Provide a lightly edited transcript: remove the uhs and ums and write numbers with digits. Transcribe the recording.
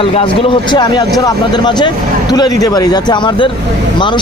গাছগুলো হচ্ছে আমি একজন আপনাদের মাঝে তুলে দিতে পারি, যাতে আমাদের মানুষ।